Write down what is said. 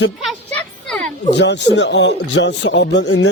Kaçacaksın. Cansu ablanın önüne.